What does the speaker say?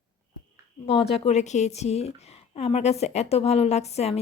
মজা করে খেয়েছি। আমার কাছে এত ভালো লাগছে, আমি।